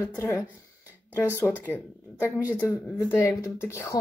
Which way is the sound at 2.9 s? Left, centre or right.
Left.